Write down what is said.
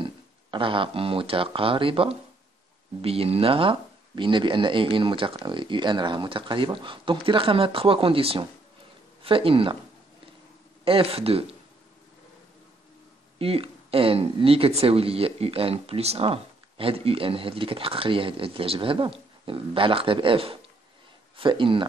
راها متقاربة، بيناها، بينا بأن U n راها متقاربة. Donc انطلاقا من هاد trois conditions، فإن f de U n اللي كتساوي ليا U n plus 1، هاد U n هاد اللي كتحقق ليا هاد العجب هذا بعلاقتها ب f، فإن.